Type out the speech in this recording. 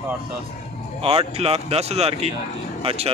8-10। 8,10,000 की। अच्छा।